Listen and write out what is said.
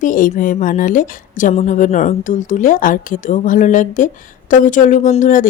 এইভাবে বানালে যেমন হবে নরম তুলতুলে আর খেতেও ভালো লাগবে। তবে চলো বন্ধুরা।